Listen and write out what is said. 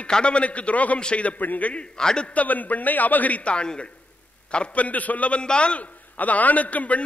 கணவனுக்கு துரோகம் செய்த பெண்கள், அடுத்தவன் பெண்ணை அபகரித்த ஆண்கள். கற்பென்று சொல்ல வந்தால் அது ஆணுக்கும் பெண்ணுக்கும்.